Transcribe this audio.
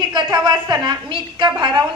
ही कथा वाचताना मी इतका भारावून.